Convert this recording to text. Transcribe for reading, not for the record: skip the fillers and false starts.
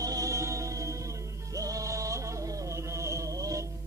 Şarap.